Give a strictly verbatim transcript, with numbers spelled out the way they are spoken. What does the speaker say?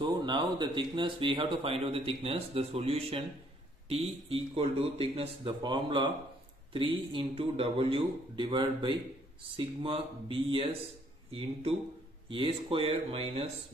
So now the thickness, we have to find out the thickness. The solution T equal to thickness, the formula three into W divided by sigma B S into A square minus.